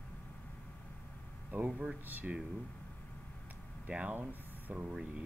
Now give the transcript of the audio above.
Over 2, down 3.